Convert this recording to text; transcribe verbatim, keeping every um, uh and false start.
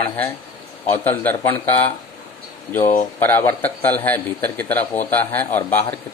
है। अवतल दर्पण का जो परावर्तक तल है भीतर की तरफ होता है और बाहर की।